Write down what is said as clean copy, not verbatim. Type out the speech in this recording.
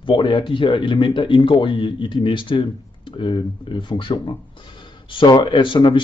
Hvor det er, de her elementer indgår i de næste funktioner. Så altså, når vi